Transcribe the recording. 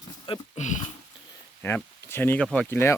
อึ๊บ ครับแค่นี้ก็พอกินแล้ว